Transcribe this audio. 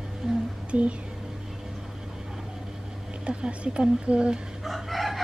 Nanti kita kasihkan ke.